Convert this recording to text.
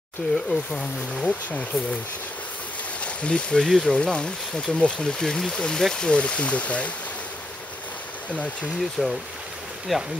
De overhangende rots zijn geweest. Dan liepen we hier zo langs, want we mochten natuurlijk niet ontdekt worden toen de tijd. En dan had je hier zo, ja,